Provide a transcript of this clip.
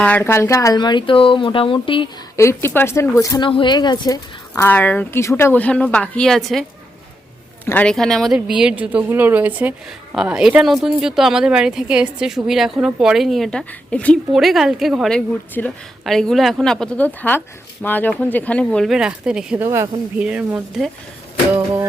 আর কালকে আলমারি তো মোটামুটি 80% গোছানো হয়ে গেছে, আর কিছুটা গোছানো বাকি আছে। আর এখানে আমাদের বিয়ের জুতোগুলো রয়েছে। এটা নতুন জুতো আমাদের বাড়ি থেকে এসছে, সুবীর এখনও পরেনি, এটা এমনি পরে কালকে ঘরে ঘুরছিল। আর এগুলো এখন আপাতত থাক, মা যখন যেখানে বলবে রাখতে রেখে দেবো, এখন ভিড়ের মধ্যে। তো।